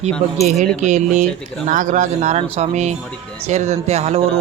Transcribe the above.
ಈ ಬಗ್ಗೆ ಹೇಳಿಕೆಯಲ್ಲಿ ನಾಗರಾಜ್, ನಾರಾಯಣಸ್ವಾಮಿ ಸೇರಿದಂತೆ ಹಲವರು.